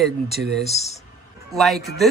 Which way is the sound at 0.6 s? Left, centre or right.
Centre.